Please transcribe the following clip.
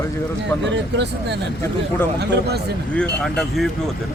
गरज पडणार नाही. क्रॉसच नाही ना. तिथून पुढं मग तो अंडरपास आहे ना. अंडा VVP होते ना.